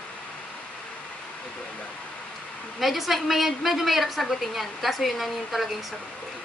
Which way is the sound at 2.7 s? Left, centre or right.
Centre.